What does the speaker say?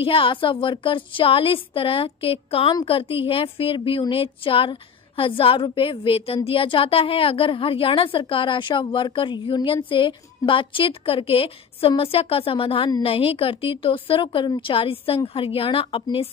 है। आशा वर्कर 40 तरह के काम करती है, फिर भी उन्हें 4000 रुपये वेतन दिया जाता है। अगर हरियाणा सरकार आशा वर्कर यूनियन से बातचीत करके समस्या का समाधान नहीं करती तो सर्व कर्मचारी संघ हरियाणा अपने।